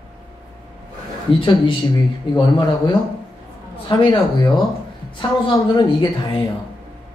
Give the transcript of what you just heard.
2022. 이거 얼마라고요? 3이라고요. 상수함수는 이게 다예요.